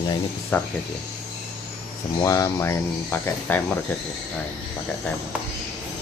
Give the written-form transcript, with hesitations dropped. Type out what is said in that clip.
Ini besar guys ya. Semua main pakai timer guys ya. Nah, ini pakai timer.